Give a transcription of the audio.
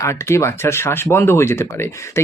আটকে বাচ্চার শ্বাস বন্ধ হয়ে যেতে পারে। তাই।